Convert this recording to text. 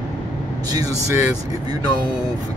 Jesus says, if you don't